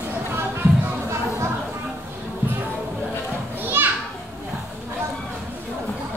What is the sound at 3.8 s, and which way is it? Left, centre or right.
Children playing, right.